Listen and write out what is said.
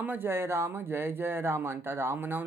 ಜಯ ರಾಮ ಜಯ ಜಯ ರಾಮ ಅಂತ ರಾಮನಾಮ.